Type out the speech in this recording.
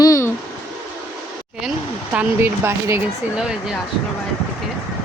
তানভীর বাহিরে গেছিল, এই যে আসলো বাইরে থেকে।